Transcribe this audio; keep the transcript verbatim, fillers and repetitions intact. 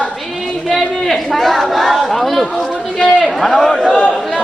BJP. గుర్తుకే. మన vote.